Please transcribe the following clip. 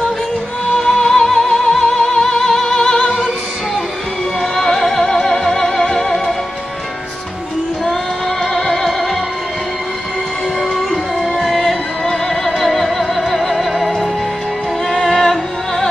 In love, so in love, so in love with you, my love. Am I?